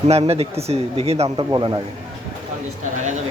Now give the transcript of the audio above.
না, এমনি দেখতেছি, দেখি দামটা বলেন আগে। 50 টাকা যাবে।